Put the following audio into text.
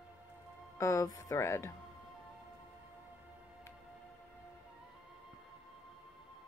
of thread.